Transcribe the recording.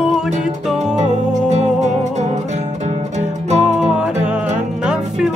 E dor. Mora na